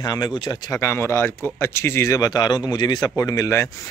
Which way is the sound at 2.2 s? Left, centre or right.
Left.